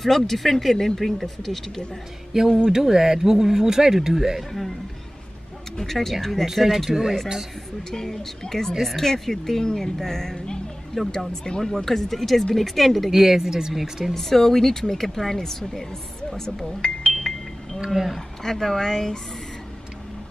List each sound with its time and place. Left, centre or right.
0.0 s speech: centre
2.3 s speech: centre
5.8 s speech: centre
6.4 s speech: centre
7.9 s speech: centre
11.6 s speech: centre
13.1 s speech: centre
14.1 s speech: centre
17.1 s music: centre
17.7 s speech: centre
18.4 s speech: centre